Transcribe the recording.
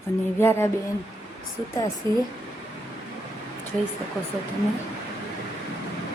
અને વ્યારાબેન સુતા છે, જોઈ શકો છો તમે.